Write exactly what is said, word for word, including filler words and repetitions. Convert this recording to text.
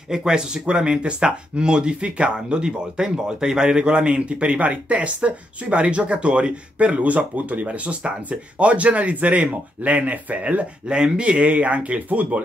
E questo sicuramente sta modificando di volta in volta i vari regolamenti per i vari test sui vari giocatori per l'uso appunto di varie sostanze. Oggi analizzeremo l'N F L, l'N B A e anche il football.